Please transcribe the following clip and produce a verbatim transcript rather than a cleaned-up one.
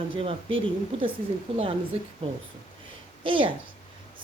Cevap vereyim. Bu da sizin kulağınıza küpe olsun. Eğer